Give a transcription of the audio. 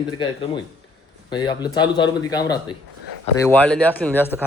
तरी कार्यक्रम होईल, म्हणजे आपलं चालू चालू मध्ये काम राहतंय. आता हे वाळलेले असले ना जास्त.